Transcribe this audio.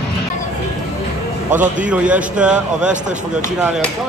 Az a deal, hogy este a vesztes fogja csinálni a...